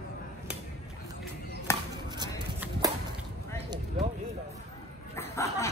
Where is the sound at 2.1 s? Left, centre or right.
Centre.